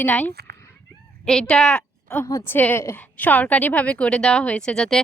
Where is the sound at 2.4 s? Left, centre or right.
Left.